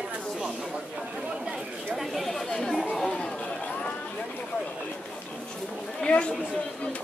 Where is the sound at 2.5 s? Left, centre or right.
Centre.